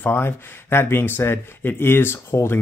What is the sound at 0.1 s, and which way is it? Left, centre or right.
Speech, left.